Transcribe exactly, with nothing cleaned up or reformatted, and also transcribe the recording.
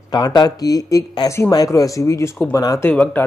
टाटा की एक ऐसी micro S U V जिसको बनाते वक्त।